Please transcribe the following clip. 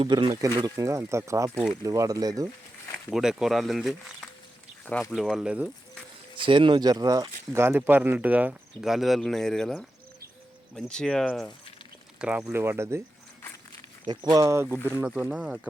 గుబ్బిరినకెళ్ళుడకంగా అంత క్రాపు లివాడలేదు, గూడ ఎక్కువ రాలింది, క్రాప్ లివాడలేదు. చేను జర్ర గాలి పారినట్టుగా గాలి తగిలిన ఏరియాల మంచిగా క్రాప్ పడ్డది. ఎక్కువ గుబ్బిరినతోన.